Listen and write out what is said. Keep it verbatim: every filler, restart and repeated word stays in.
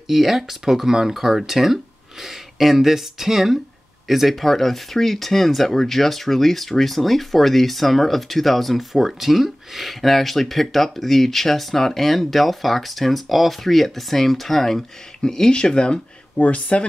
E X Pokemon card tin. And this tin is a part of three tins that were just released recently for the summer of two thousand fourteen. And I actually picked up the Chesnaught and Delphox tins, all three at the same time. And each of them were seven.